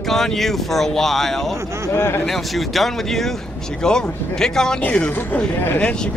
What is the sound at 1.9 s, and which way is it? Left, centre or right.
Speech, left.